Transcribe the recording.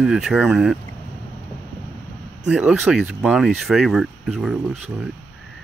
Indeterminate. It looks like it's Bonnie's favorite, is what it looks like.